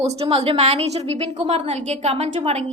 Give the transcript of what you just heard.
പോസ്റ്റും അതിന് മാനേജർ വിപിൻ കുമാർ നൽകിയ കമന്റും അടങ്ങിയ.